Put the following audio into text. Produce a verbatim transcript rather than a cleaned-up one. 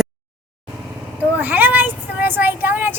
তো hello guys, তোমরা সবাই কেমন আছো?